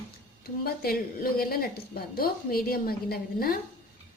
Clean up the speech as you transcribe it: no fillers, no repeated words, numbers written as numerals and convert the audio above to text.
ತುಂಬ ತೆಳ್ಳಗೆಲ್ಲ ಲಟ್ಟಿಸ್ಬಾರ್ದು, ಮೀಡಿಯಮ್ ಆಗಿ ನಾವು ಇದನ್ನು.